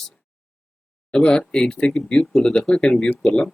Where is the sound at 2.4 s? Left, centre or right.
Left.